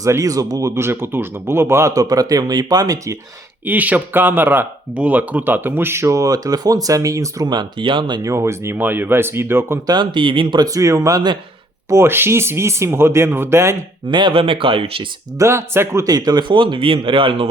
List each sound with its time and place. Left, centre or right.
0.0 s speech: right
0.7 s speech: right
2.0 s speech: right
3.7 s speech: centre; by 7.5 s right
7.5 s speech: right
8.2 s speech: right
8.8 s speech: right
9.8 s speech: right
10.7 s speech: right
14.1 s speech: right
15.4 s speech: right
16.0 s speech: right